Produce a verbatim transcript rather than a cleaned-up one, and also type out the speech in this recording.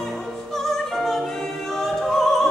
Anima mea.